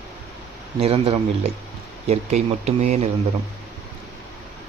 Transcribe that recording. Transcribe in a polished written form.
நிரந்தரம் இல்லை. இயற்கை மட்டுமே நிரந்தரம்.